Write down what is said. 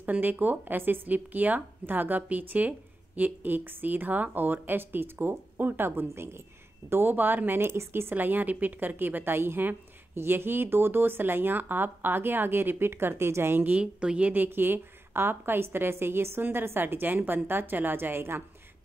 फंदे को ऐसे स्लिप किया, धागा पीछे, ये एक सीधा और स्टिच को उल्टा बुन देंगे। दो बार मैंने इसकी सिलाइयाँ रिपीट करके बताई हैं, यही दो दो सिलाइयाँ आप आगे आगे रिपीट करते जाएंगी तो ये देखिए आपका इस तरह से ये सुंदर सा डिजाइन बनता चला जाएगा।